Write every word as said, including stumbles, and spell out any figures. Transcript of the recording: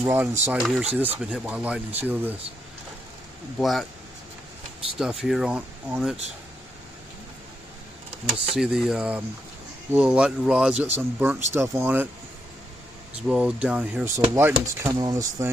Rod inside here. See, this has been hit by lightning. See all this black stuff here on, on it. Let's see the um, little lightning rod's got some burnt stuff on it as well as down here. So lightning's coming on this thing.